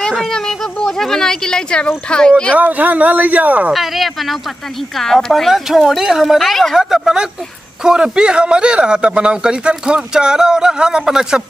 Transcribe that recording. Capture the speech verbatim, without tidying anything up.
अरे भाई हमें को बोझा बनाए के ले जाबे उठा के। बोझा ओझा ना ले जा। अरे अपना पता नहीं का अपना छोड़ी हमारे रहत, अपना खुरपी हमारे रहत, अपना करीतन खुर चारा और हम अपना सब।